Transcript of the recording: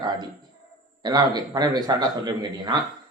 ஆதி எல்லாம் ஓகே. படம் எப்படி ஷார்ட்டாக சொல்கிறேன்னு கேட்டிங்கன்னா,